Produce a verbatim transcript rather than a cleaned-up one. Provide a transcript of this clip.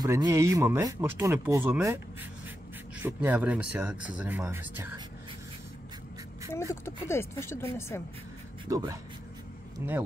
Добре, ние имаме, ма що не ползваме? Защото няма време сега да се занимаваме с тях. Ами докато подейства, ще донесем. Добре. Не е.